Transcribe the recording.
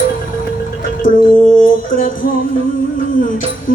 ปลูกกระท่อม